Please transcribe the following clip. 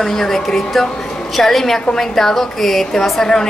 Niños de Cristo. Charlie me ha comentado que te vas a reunir.